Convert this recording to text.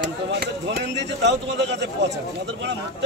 তোমাদের ধনেন দিয়েছে, তাও তোমাদের কাছে পচা, তোমাদের।